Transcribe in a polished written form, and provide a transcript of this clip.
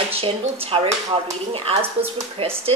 A general tarot card reading as was requested.